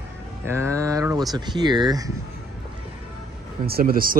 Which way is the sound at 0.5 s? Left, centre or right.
Centre.